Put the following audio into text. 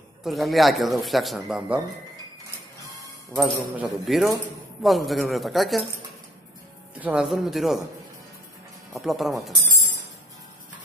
Το εργαλειάκι εδώ που φτιάξαμε, μπαμ μπαμ. Βάζουμε μέσα τον πύρο, βάζουμε τα καινούργια τακάκια και ξαναδώνουμε τη ρόδα. Απλά πράγματα.